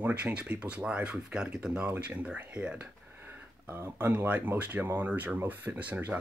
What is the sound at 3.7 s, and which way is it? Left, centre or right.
Speech, right.